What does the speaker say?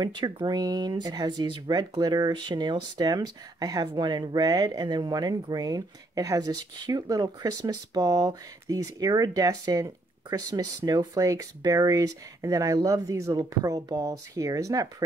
Wintergreens. It has these red glitter chenille stems. I have one in red and then one in green. It has this cute little Christmas ball, these iridescent Christmas snowflakes, berries, and then I love these little pearl balls here. Isn't that pretty?